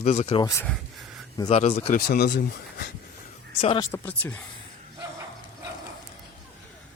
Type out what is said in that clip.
Закривався. Не зараз закрився на зиму. Вся решта працює.